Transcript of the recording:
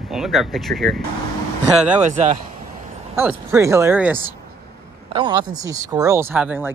Well, I'm gonna grab a picture here. That was pretty hilarious. I don't often see squirrels having like